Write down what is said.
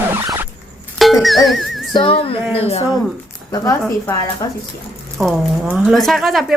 เอ้ยส้ม แดง เหลือง ส้ม แล้วก็สีฟ้าแล้วก็สีเขียว อ๋อรสชาติก็จะเป